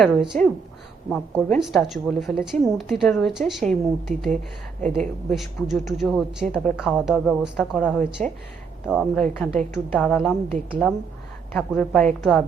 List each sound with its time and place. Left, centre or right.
0.0 s a woman's voice: centre
1.5 s a woman's voice: centre